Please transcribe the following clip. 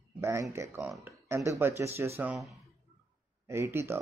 Bank account. ఎంతకు purchase చేసాం? 80,000.